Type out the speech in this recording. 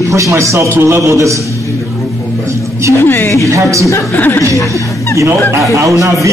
Push myself to a level that's, you have to, I will not be.